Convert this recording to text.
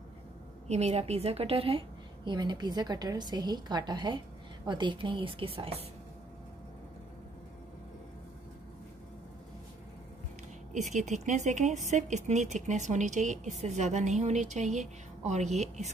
ये मेरा pizza cutter है, ये मैंने पिज़्ज़ा कटर से ही काटा है और देख लें इसकी साइज़, इसकी थिकनेस देख लें, सिर्फ इतनी थिकनेस होनी चाहिए, इससे ज़्यादा नहीं होनी चाहिए। और ये इस